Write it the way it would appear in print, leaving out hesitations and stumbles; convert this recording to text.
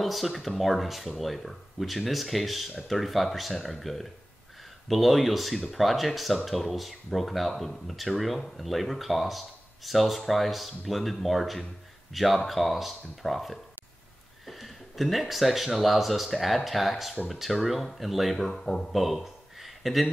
Let's look at the margins for the labor, which in this case at 35% are good. Below you'll see the project subtotals broken out by material and labor cost, sales price, blended margin, job cost, and profit. The next section allows us to add tax for material and labor or both, and in